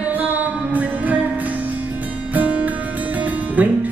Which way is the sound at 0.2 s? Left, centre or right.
Right.